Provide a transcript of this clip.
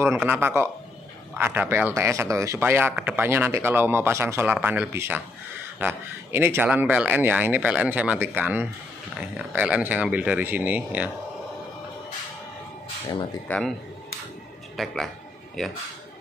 Turun. Kenapa kok ada PLTS atau supaya kedepannya nanti kalau mau pasang solar panel bisa. Nah, ini jalan PLN ya, ini PLN saya matikan. Nah, PLN saya ngambil dari sini ya. Saya matikan, cetek lah ya.